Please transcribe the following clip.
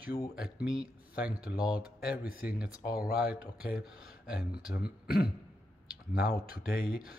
You at me, thank the Lord, everything it's all right, okay? And now today